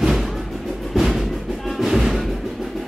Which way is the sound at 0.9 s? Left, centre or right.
Centre.